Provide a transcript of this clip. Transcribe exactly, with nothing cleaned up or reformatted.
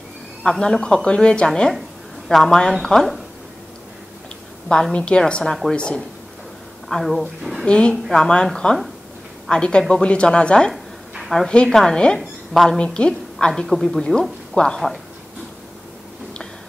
আপোনালোক সকলোৱে জানে ৰামায়ণখন বাল্মীকিয়ে ৰচনা কৰিছিল আৰু এই ৰামায়ণখন আদিকাব্য বুলি জনা যায় আৰু সেইকাৰণে বাল্মীকিক আদিকবি বুলিও কোৱা হয়।